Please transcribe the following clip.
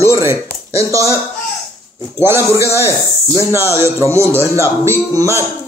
Lurre. Entonces, ¿cuál hamburguesa es? No es nada de otro mundo, es la Big Mac.